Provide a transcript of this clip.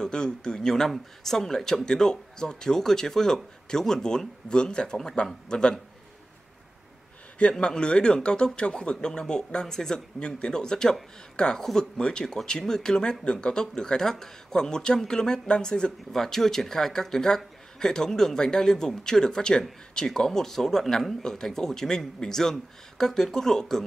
Đầu tư từ nhiều năm, song lại chậm tiến độ do thiếu cơ chế phối hợp, thiếu nguồn vốn, vướng giải phóng mặt bằng, vân vân. Hiện mạng lưới đường cao tốc trong khu vực Đông Nam Bộ đang xây dựng nhưng tiến độ rất chậm. Cả khu vực mới chỉ có 90 km đường cao tốc được khai thác, khoảng 100 km đang xây dựng và chưa triển khai các tuyến khác. Hệ thống đường vành đai liên vùng chưa được phát triển, chỉ có một số đoạn ngắn ở thành phố Hồ Chí Minh, Bình Dương. Các tuyến quốc lộ cửa.